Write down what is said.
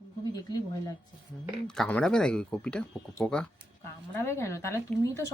ফুলকপি দেখলেই ভয় লাগছে। কামড়াবে নাকি ওই কপিটা? পোকা কামড়াবে কেন? তাহলে তুমি তো।